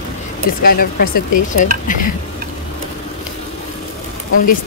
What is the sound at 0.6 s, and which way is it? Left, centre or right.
Speech, left.